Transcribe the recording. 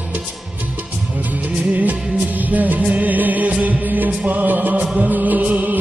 हर एक शहर के बादल।